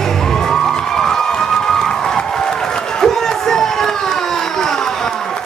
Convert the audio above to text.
Buonasera!